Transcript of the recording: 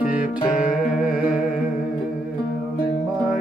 Keep telling my